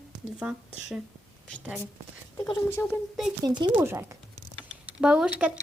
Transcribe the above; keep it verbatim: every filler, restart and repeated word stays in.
Dwa, trzy, cztery. Tylko że musiałbym dać więcej łóżek. Bo łóżka.